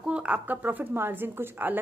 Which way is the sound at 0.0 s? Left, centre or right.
Centre.